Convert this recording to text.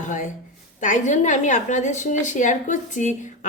হয়। তাই জন্য আমি আপনাদের সঙ্গে শেয়ার করছি।